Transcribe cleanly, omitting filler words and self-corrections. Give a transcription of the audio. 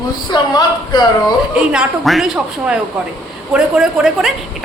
এই নাটকগুলোই সবসময় ও করে করে করে করে করে।